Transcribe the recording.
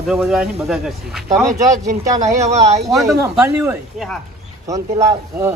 બધો બધો આવીને બધા કરશે. તમે જો ચિંતા નહીં, હવે આવી જાય. કોણ તમે સંભાળ નહીં હોય. એ હા. શાંતિલાલ. હા.